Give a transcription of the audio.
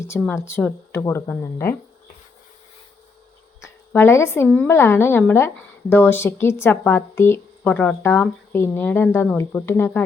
തിരിച്ചും മറിച്ചും ഇട്ട് കൊടുക്കുന്നുണ്ട്. വളരെ സിമ്പിളാണ്. നമ്മുടെ ദോശയ്ക്ക്, ചപ്പാത്തി, പൊറോട്ട, പിന്നീട് എന്താ നൂൽപുട്ടിനൊക്കെ.